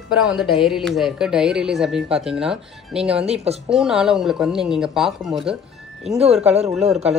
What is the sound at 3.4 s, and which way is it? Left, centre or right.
Speech, centre.